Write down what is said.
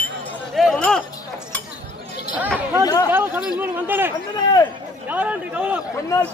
நான் தேவசபையின் மூலம் வந்தேனே. யாரென்று கவனம்.